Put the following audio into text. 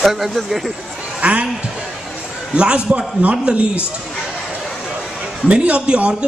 I'm just getting. And last but not the least, many of the